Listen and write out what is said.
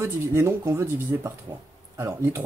Les nombres qu'on veut diviser par 3. Alors, les 3